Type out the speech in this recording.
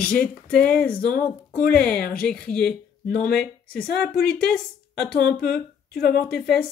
J'étais en colère, j'ai crié. Non mais, c'est ça la politesse? Attends un peu, tu vas voir tes fesses.